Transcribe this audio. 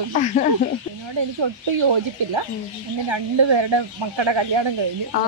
ഇതിനോട് എനിക്ക് ഒട്ടും യോജിപ്പില്ല. എന്റെ രണ്ടുപേരുടെ മക്കളുടെ കല്യാണം കഴിഞ്ഞു.